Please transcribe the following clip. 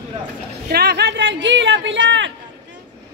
Trabaja tranquila, Pilar.